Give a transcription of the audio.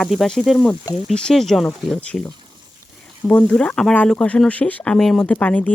আদিবাসীদের মধ্যে বিশেষ জনপ্রিয় ছিল। বন্ধুরা, আমার আলু কষানো শেষ। আমি এর মধ্যে পানি দিয়ে